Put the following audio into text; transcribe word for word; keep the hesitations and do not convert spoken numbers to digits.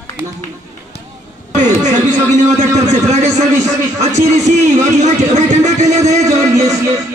Service होगी नवादा की तरफ से, फ्राइडे सर्विस, अच्छी रिसीव और right right hander के लिए और ये।